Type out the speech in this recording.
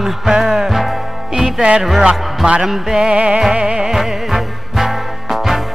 Her. Ain't that rock bottom bed?